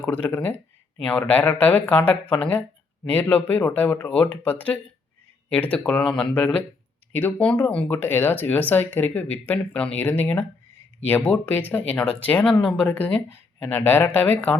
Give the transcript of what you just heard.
கொடுத்துருக்குறேங்க. நீங்கள் அவர் டைரெக்டாகவே காண்டாக்ட் பண்ணுங்கள். நேரில் போய் ரொட்டாவேட்டர் ஓட்டி பார்த்துட்டு எடுத்துக்கொள்ளலாம் நண்பர்களே. இது போன்ற உங்கள்கிட்ட ஏதாச்சும் விவசாய கருவி விற்பனை பண்ண இருந்தீங்கன்னா எபோட் பேஜில் என்னோடய சேனல் நம்பர் இருக்குதுங்க. என்னை டைரெக்டாகவே.